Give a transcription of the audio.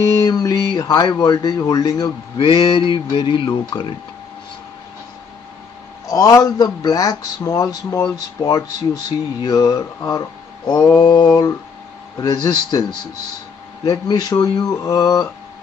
Extremely high voltage holding a very, very low current. All the black small, small spots you see here are all resistances. Let me show you a